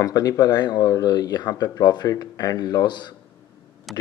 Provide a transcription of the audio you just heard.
Company पर आएँ और यहाँ पे profit and loss.